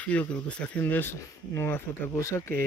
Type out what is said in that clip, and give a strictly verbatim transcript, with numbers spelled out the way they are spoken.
Que lo que está haciendo es, no hace otra cosa que